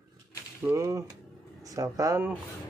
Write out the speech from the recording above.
Ini misalkan.